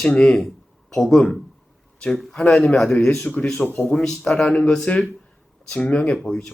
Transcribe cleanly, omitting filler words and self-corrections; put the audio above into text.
자신이 복음, 즉 하나님의 아들 예수 그리스도 복음이시다라는 것을 증명해 보이죠.